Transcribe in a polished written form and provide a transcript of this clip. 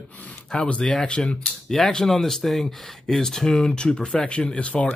How was the action? The action on this thing is tuned to perfection as far